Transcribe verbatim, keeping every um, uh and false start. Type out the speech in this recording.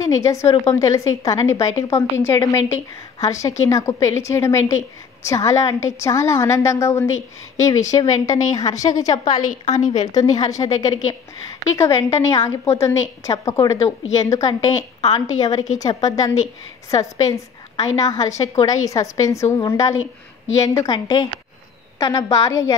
నిజస్వరూపం తెలిసి తనని బయటకు పంపించేయడం ఏంటి, హర్షకి నాకు పెళ్లి చేయడం ఏంటి, చాలా అంటే చాలా ఆనందంగా ఉంది. ఈ విషయం వెంటనే హర్షకి చెప్పాలి అని వెళ్తుంది హర్ష దగ్గరికి. ఇక వెంటనే ఆగిపోతుంది. చెప్పకూడదు, ఎందుకంటే ఆంటీ ఎవరికి చెప్పొద్దంది, సస్పెన్స్. అయినా హర్షకి కూడా ఈ సస్పెన్స్ ఉండాలి, ఎందుకంటే తన భార్య.